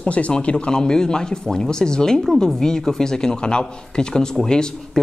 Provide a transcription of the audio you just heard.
Conceição aqui do canal Meu Smartphone. Vocês lembram do vídeo que eu fiz aqui no canal criticando os Correios?